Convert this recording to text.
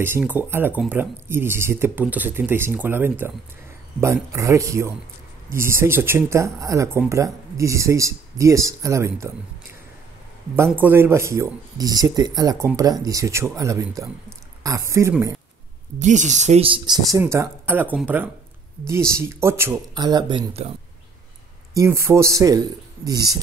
A la compra y 17.75 a la venta. Banregio, 16.80 a la compra, 16.10 a la venta. Banco del Bajío, 17 a la compra, 18 a la venta. Afirme, 16.60 a la compra, 18 a la venta. Infocel, 17.